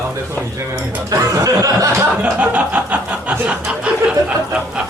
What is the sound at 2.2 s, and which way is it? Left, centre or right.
Chuckle, right.